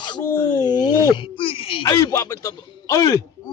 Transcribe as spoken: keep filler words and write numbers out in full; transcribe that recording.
Aduh. Ayo, betul. Ay.